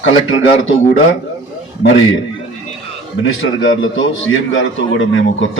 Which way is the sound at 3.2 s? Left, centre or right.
Left.